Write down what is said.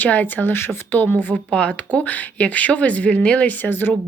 Лише в тому випадку, якщо ви звільнилися з роботи.